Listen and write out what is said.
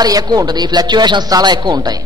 ఎక్కువ ఉంటుంది. ఈ ఫ్లక్చుయేషన్స్ చాలా ఎక్కువ ఉంటాయి.